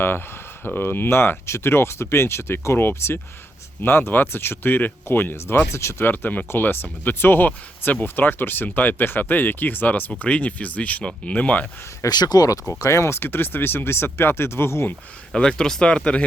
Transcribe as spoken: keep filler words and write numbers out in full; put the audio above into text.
На чотирьохступенчатій коробці на двадцять чотири коні з двадцять чотирма колесами. До цього це був трактор Сінтай Т Х Т, яких зараз в Україні фізично немає. Якщо коротко, КМовський триста вісімдесят п'ятий двигун, електростартер.